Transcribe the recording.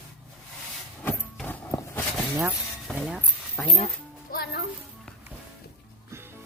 ไปแล้ว ไปแล้ว ไปแล้ว ว่าน้อง